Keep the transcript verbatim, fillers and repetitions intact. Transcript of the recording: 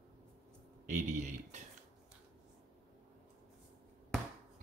eighty-eight.